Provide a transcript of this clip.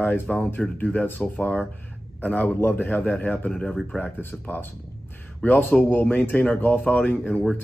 Guys volunteered to do that so far, and I would love to have that happen at every practice if possible. We also will maintain our golf outing and work